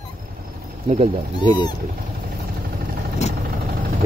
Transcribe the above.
निकल जाओ धीरे धीरे।